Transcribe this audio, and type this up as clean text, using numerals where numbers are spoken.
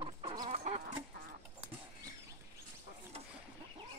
(no speech)